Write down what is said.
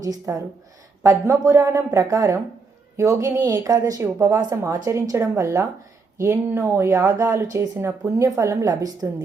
పూజిస్తారు. పద్మపురాణం ప్రకారం యోగిని ఏకాదశి ఉపవాసం ఆచరించడం వల్ల ఎన్నో యాగాలు చేసిన పుణ్యఫలం లభిస్తుంది.